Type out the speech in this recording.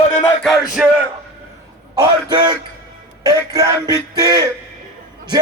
Karşı artık Ekrem bitti.